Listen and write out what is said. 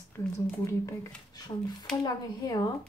In so einem Goodie-Bag. Schon voll lange her.